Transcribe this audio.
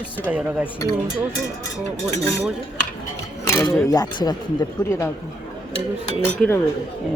소스가 여러 가지. 이거 소스? 뭐 이거 뭐지? 이제 야채 같은데 뿌리라고. 이거 기름이고. 예.